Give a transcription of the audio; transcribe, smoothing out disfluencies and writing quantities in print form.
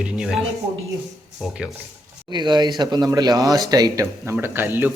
പൊരിഞ്ഞ് വരണം. പൊടിയും. Okay okay okay guys, അപ്പം നമ്മുടെ ലാസ്റ്റ് ഐറ്റം നമ്മുടെ കല്ലു.